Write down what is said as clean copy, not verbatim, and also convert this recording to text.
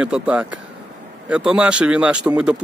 Это так. Это наша вина, что мы допустили.